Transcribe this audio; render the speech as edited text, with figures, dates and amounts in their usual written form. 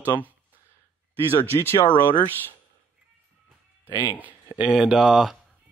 Them. These are GTR rotors. Dang. And